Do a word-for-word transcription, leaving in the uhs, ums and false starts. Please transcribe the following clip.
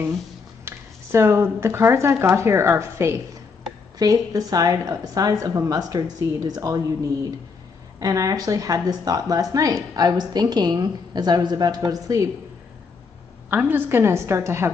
So the cards I got here are faith. Faith the side, size of a mustard seed is all you need. And I actually had this thought last night. I was thinking as I was about to go to sleep, I'm just gonna start to have